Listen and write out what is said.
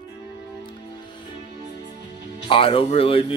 I don't really